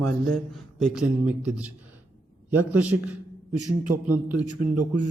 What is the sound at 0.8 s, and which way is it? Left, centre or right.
A man's voice, centre.